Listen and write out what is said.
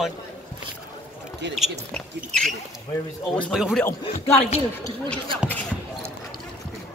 Get it, get it, get it, get it. Where is? Oh, it's way over there. Oh, gotta get it.